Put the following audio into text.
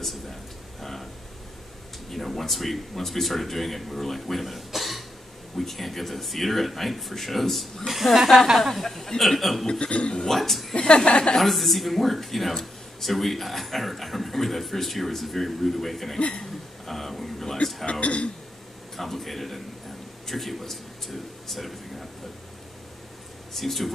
This event. You know, once we started doing it, we were like, wait a minute, we can't get the theater at night for shows? What? How does this even work? You know, so I remember that first year was a very rude awakening when we realized how complicated and tricky it was to set everything up. But it seems to have